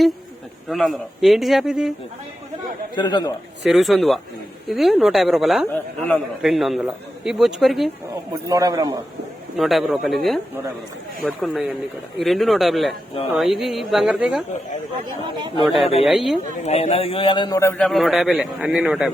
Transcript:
200. ఏంటి చేప ఇది? చెరువు. చెరువు సొందువ. ఇది 150 రూపాయల? 200. 200. ఈ బొచ్చు కొరికి? 150 అమ్మా. 150 రూపాయలు ఇది. 150 రూపాయలు. బతుకున్నాయి అన్ని కూడా. ఈ రెండు 150. ఇది బంగారు తీగ 150. అయ్యి 150. 150 అన్ని 150.